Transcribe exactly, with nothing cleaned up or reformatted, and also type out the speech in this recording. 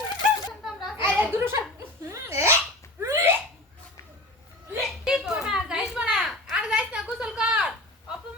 এই, এই, দূরে সর। হুম, এ। মিশবো না, আর যাইস না, গোসল কর।